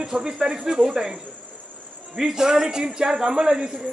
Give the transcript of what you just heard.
26 તારીખ સુધી બહુ ટાઈમ છે. 20 જણાની ટીમ ચાર ગામમાં ના જઈ શકે.